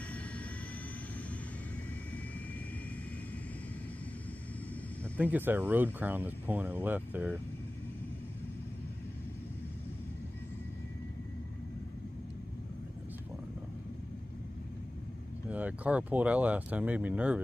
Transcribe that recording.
I think it's that road crown that's pulling it left there. That's far enough. Yeah, that car pulled out last time made me nervous.